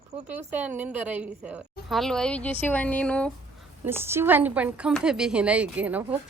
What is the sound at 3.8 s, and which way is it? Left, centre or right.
Speech, centre.